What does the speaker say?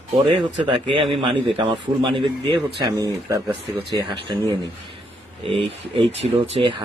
পরে হচ্ছে তাকে আমি মানিব্যাগ, আমার ফুল মানিব্যাগ দিয়ে হচ্ছে আমি তার কাছ থেকে হচ্ছে এই হাঁসটা নিয়ে নিই। এই ছিল হচ্ছে।